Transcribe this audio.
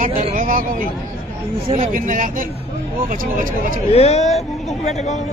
डर है वहाँ को भी। वो बच गो बच गो बच गो। ए वो बैठेगा।